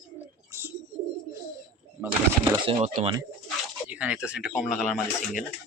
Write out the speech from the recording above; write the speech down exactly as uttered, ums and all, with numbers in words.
মাদিটা সিঙ্গেল আছে বর্তমানে। এখানে দেখতেছেন একটা কমলা কালার মাদি সিঙ্গেল।